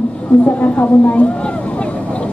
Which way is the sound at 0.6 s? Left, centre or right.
Left.